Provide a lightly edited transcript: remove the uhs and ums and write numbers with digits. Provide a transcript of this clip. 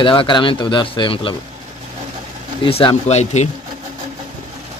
दवा कराने तो उधर से मतलब इस शाम को आई थी।